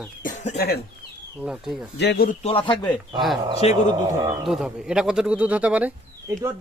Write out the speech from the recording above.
দেখেন। না, ঠিক আছে। যে গরুর তোলা থাকবে, সে গরুর দুধ হবে। দুধ হবে। এটা কতটুকু দুধ হতে পারে? এটা।